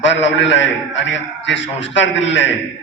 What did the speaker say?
हातभार लावलेला आहे आणि जे संस्कार दिलेले आहे.